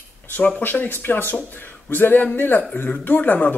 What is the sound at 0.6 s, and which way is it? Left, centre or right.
Speech, left.